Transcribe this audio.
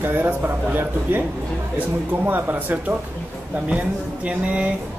Caderas para apoyar tu pie, es muy cómoda para hacer tuck. También tiene